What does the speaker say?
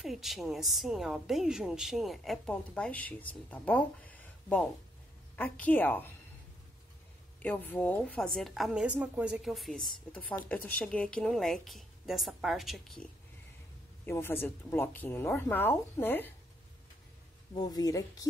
Feitinha assim, ó, bem juntinha, é ponto baixíssimo, tá bom? Bom, aqui, ó, eu vou fazer a mesma coisa que eu fiz. Eu cheguei aqui no leque dessa parte aqui. Eu vou fazer o bloquinho normal, né? Vou vir aqui.